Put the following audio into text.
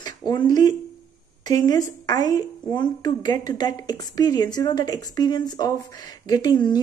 Only thing is, I want to get that experience, you know, that experience of getting